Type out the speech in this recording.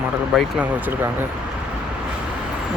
Model பைக்லாம் அங்கே வச்சுருக்காங்க.